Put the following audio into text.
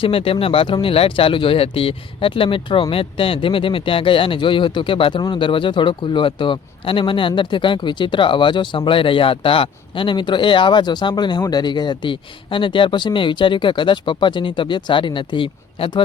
મેં તેમના બાથરૂમની લાઇટ ચાલુ જોઈ હતી. એટલે મિત્રો, મેં ત્યાં ધીમે ધીમે ત્યાં ગઈ અને જોયું હતું કે બાથરૂમનો દરવાજો થોડો ખુલ્લો હતો અને મને અંદરથી કંઈક વિચિત્ર અવાજો સંભળાઈ રહ્યા હતા. અને મિત્રો, એ અવાજો સાંભળીને હું ડરી ગઈ હતી. અને ત્યાર પછી મેં વિચાર્યું કે કદાચ પપ્પાજીની તબિયત સારી નથી અથવા